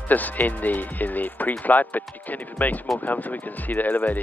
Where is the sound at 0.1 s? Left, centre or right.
Left.